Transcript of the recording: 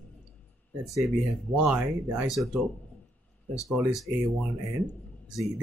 Let's say we have Y, the isotope. Let's call this A1 and Z.